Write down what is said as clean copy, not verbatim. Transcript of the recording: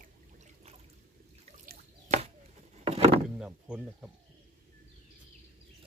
ถึงน้ำฝนนะครับ